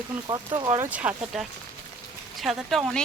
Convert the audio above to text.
দেখুন কত বড় ছাতাটা, ছাতাটা অনেক।